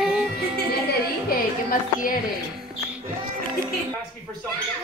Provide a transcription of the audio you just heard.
Ya te dije, ¿qué más quieres?